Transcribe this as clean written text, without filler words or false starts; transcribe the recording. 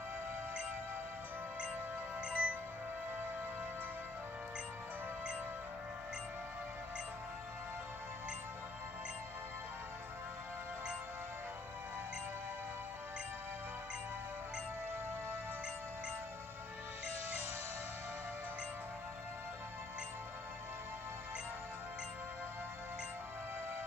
(no speech)